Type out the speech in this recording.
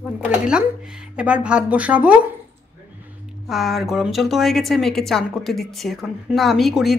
On করে দিলাম। এবার ভাত বসাবো। আর গরম জল তো হয়ে গেছে, মেয়েকে চান করতে দিচ্ছি এখন। না, আমিই করিয়ে।